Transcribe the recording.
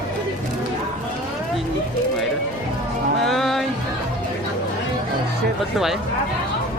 ยิงเหมยด้วย เหมย คนสวย